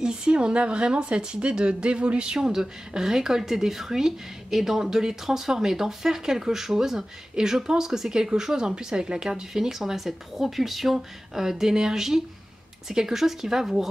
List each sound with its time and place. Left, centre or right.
0.0 s speech: centre